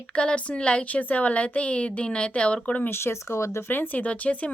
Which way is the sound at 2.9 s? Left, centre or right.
Left.